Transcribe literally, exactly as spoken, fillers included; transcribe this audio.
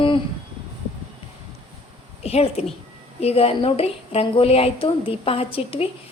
ಹೇಳ್ತೀನಿ. ಈಗ ನೋಡಿರಿ, ರಂಗೋಲಿ ಆಯಿತು, ದೀಪ ಹಚ್ಚಿಟ್ವಿ.